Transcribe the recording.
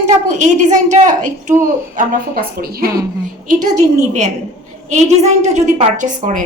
আপু, এই ডিজাইনটা একটু আমরা ফোকাস করি, হ্যাঁ। এটা যে নিবেন, এই ডিজাইনটা যদি পারচেস করেন।